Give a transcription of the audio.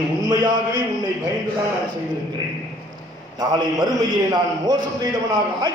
உண்மையாகவே உன்னை பயந்துதான் நான் செய்திருக்கிறேன். நாளை மறுமையிலே நான் மோசம் செய்தவனாக.